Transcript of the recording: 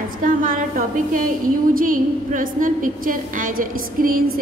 आज का हमारा टॉपिक है using personal picture as a screen।